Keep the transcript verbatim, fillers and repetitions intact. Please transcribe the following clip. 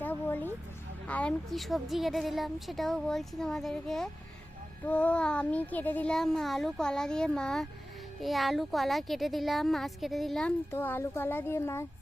বলি। আর আমি কি সবজি কেটে দিলাম সেটাও বলছি তোমাদেরকে। তো আমি কেটে দিলাম আলু কলা দিয়ে মা, এই আলু কলা কেটে দিলাম, মাছ কেটে দিলাম। তো আলু কলা দিয়ে মাছ।